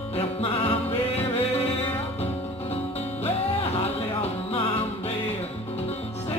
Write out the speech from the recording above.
Left my baby, well, I left my baby.